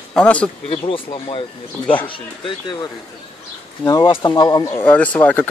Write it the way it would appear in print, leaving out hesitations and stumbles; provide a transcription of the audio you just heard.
А у нас тут ребро сломают мне, то еще что-нибудь. Да я тебе говорю. Не, ну у вас там весовая какая?